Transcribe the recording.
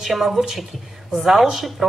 Чем огурчики. За уши.